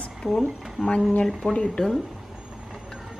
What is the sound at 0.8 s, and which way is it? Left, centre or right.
Speech, centre.